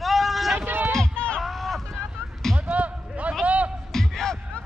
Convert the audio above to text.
Läufer! Läufer!